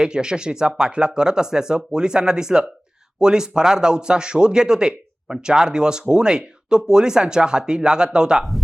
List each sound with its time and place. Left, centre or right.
0.0 s speech: centre